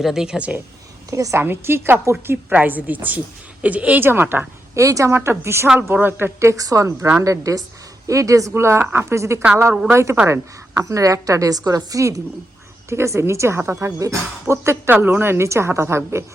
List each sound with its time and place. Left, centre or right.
0.0 s speech: centre
1.1 s a woman's voice: right
1.4 s speech: right
2.5 s a woman's voice: right
4.0 s speech: right
4.7 s a woman's voice: right
5.1 s a woman's voice: right
9.0 s a woman's voice: right
12.9 s a woman's voice: right
15.0 s speech: right